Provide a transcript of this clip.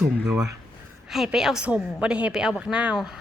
ส้มเลยวะ ให้ไปเอาส้ม บ่ได้ให้ไปเอาบักนาว